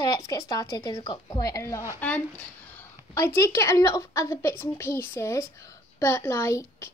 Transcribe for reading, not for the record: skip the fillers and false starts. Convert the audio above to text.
So let's get started because I've got quite a lot. I did get a lot of other bits and pieces, but like